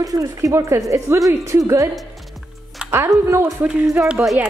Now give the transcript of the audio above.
From this keyboard because it's literally too good. I don't even know what switches these are, but yeah,